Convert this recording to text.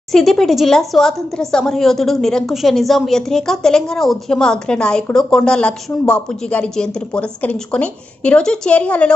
సిద్దిపేట జిల్లా స్వాతంత్ర సమరయోధుడు, నిరంకుశ నిజాం వ్యతిరేక తెలంగాణ ఉద్యమ అగ్రనాయకుడు కొండా లక్ష్మణ్ బాపూజీ గారి జయంతిని పురస్కరించుకుని ఈరోజు చేర్యాలలో